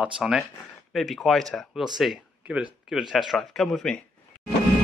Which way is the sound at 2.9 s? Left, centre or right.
Centre.